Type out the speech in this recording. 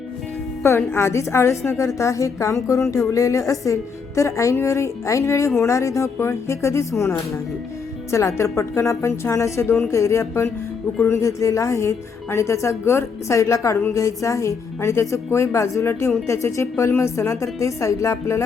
पण आधीच आळस न करता हे काम करून ठेवलेले असेल तर ऐनवेळी होणारी धावपळ हे कधीच होणार नाही. चला तर पटकन आपण छान असे दोन कैरी आपण उकळून घेतलेला आहेत आणि त्याचा गर साईडला काढून घ्यायचा आहे आणि त्याचं कोय बाजूला ठेवून त्याचे जे पल्म असतं ना, तर ते साईडला आपल्याला.